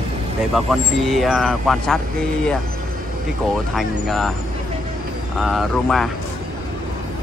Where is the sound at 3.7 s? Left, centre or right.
Centre.